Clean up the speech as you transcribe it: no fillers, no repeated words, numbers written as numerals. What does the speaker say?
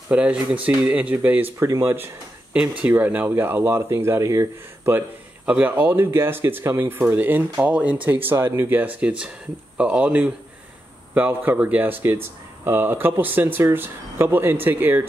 But as you can see, the engine bay is pretty much empty right now. We got a lot of things out of here, but I've got all new gaskets coming for the all intake side, new gaskets, all new valve cover gaskets, a couple sensors, a couple intake air.